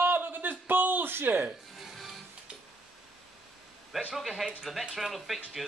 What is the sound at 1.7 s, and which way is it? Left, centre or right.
Music, centre.